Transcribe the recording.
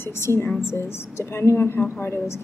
16 ounces, depending on how hard it was.